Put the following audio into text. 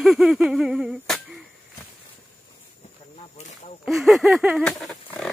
Kena baru tahu.